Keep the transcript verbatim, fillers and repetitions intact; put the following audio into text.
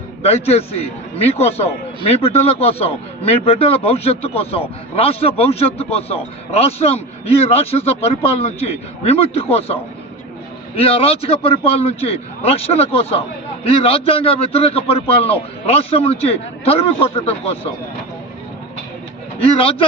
దయచేసి మీకోసం, మీ బిడ్డల కోసం, మీ బిడ్డల భవిష్యత్తు కోసం, రాష్ట్ర భవిష్యత్తు కోసం, రాష్ట్రం ఈ రాక్షస పరిపాలన నుంచి విముక్తి కోసం, ఈ అరాచక పరిపాలన నుంచి రక్షణ కోసం, ఈ రాజ్యాంగ వ్యతిరేక పరిపాలన రాష్ట్రం నుంచి తరిమి కొట్టడం కోసం, ఈ రాజ్యాంగ.